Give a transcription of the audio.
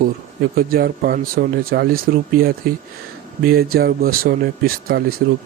1540 રૂપિયાથી 2245 રૂપિયા.